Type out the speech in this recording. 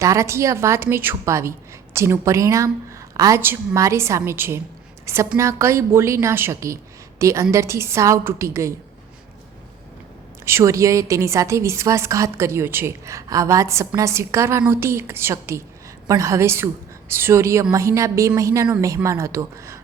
તારાથી આ વાત મેં છુપાવી, જેનું પરિણામ આજ મારી સામે છે. સપના કંઈ બોલી ના શકી. તે અંદરથી સાવ તૂટી ગઈ. શૌર્યએ તેની સાથે વિશ્વાસઘાત કર્યો છે, આ વાત સપના સ્વીકારવા નહોતી શકતી. પણ હવે શું? શૌર્ય મહિના બે મહિનાનો મહેમાન હતો.